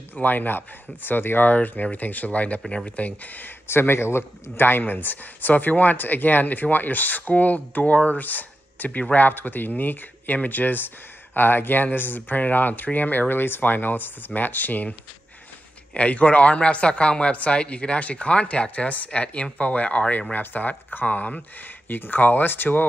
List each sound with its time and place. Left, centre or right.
0.1 s speech: left
3.6 s speech: left
21.5 s speech: left